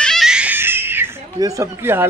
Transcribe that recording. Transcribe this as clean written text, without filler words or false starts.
ये सबकी हालत।